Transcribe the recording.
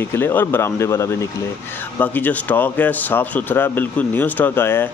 निकले और बरामदे वाला भी निकले। बाकी जो स्टॉक है साफ़ सुथरा, बिल्कुल न्यू स्टॉक आया है।